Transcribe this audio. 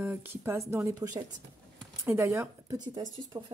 qui passe dans les pochettes. Et d'ailleurs, petite astuce pour faire